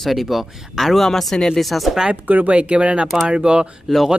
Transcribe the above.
দিব আৰু আমাৰ চেনেলটি ছাবস্ক্ৰাইব কৰিব একেবাৰে নাপাহৰিব। লগত।